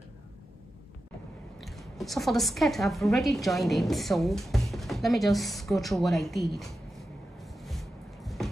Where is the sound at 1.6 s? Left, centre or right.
Centre.